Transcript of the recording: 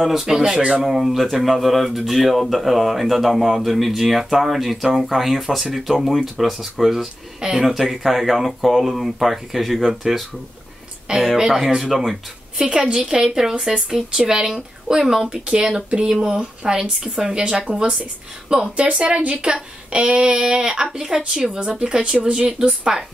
Anos, quando chega num determinado horário do dia, ela ainda dá uma dormidinha à tarde, então o carrinho facilitou muito para essas coisas e não ter que carregar no colo num parque que é gigantesco. O carrinho ajuda muito. Fica a dica aí pra vocês que tiverem o irmão pequeno, primo, parentes que forem viajar com vocês. Bom, terceira dica é aplicativos dos parques.